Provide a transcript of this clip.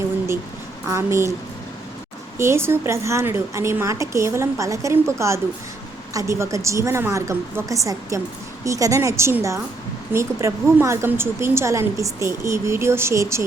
ఉంది. ఆమేన్. యేసు ప్రధానుడు అనే మాట కేవలం పలకరింపు కాదు, అది ఒక జీవన మార్గం, ఒక సత్యం. ఈ కథ నచ్చిందా? మీకు ప్రభువు మార్గం చూపించాలనిపిస్తే ఈ వీడియో షేర్ చేయండి.